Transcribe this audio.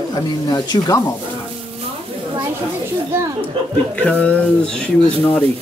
I mean, chew gum all the time. Why should it chew gum? Because she was naughty.